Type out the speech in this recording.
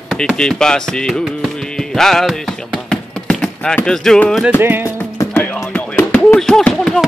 Hiki pasi hui halisha. Aka's doing a dance.